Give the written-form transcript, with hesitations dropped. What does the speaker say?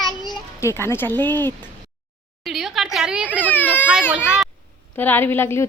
Cake आणायला चाललेत. Video काढते आरवी, इकडे बघ, इकडे. हाय बोल, हाय. तर आरवी लागली होती.